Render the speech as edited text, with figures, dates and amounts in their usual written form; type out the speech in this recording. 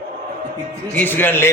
తీసుకొని.